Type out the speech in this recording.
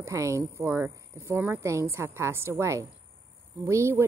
Pain, for the former things have passed away. We would